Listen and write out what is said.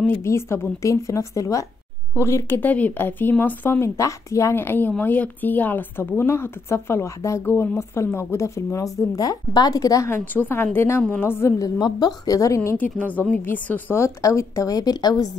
بيه صابونتين في نفس الوقت. وغير كده بيبقى فيه مصفى من تحت، يعني اي مية بتيجي على الصابونه هتتصفى لوحدها جوه المصفى الموجودة في المنظم ده. بعد كده هنشوف عندنا منظم للمطبخ، تقدري ان انتي تنظمي بيه الصوصات أو التوابل أو الزيوت.